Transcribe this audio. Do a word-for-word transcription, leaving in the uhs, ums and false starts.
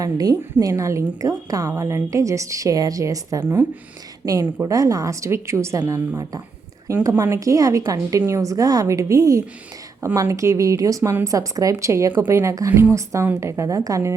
అండి. నేను ఆ లింక్ కావాలంటే జస్ట్ షేర్ చేస్తాను. నేను కూడా లాస్ట్ వీక్ చూసాను అనమాట. ఇంకా మనకి అవి కంటిన్యూస్గా ఆవిడవి మనకి వీడియోస్ మనం సబ్స్క్రైబ్ చేయకపోయినా కానీ వస్తూ ఉంటాయి కదా. కానీ.